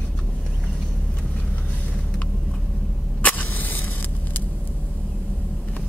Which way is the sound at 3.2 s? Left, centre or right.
Left.